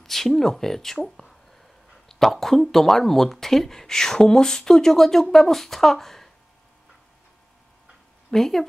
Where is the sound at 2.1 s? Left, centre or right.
Centre.